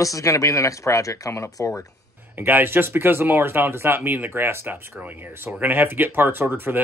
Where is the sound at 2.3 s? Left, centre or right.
Right.